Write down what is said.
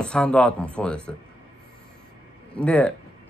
サンドアートもそうです。で、